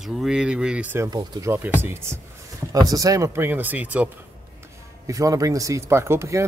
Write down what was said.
It's really, really simple to drop your seats. And it's the same with bringing the seats up. If you want to bring the seats back up again,